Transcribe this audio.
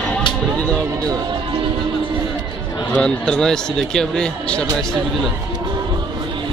Преди Нова година. 13 декември, 14 година.